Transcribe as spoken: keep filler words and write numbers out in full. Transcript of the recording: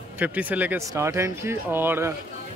Fifty से लेकर start है इनकी। और।